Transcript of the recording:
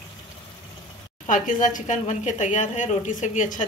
Pakeezah chicken बन के तैयार है। रोटी से भी अच्छा।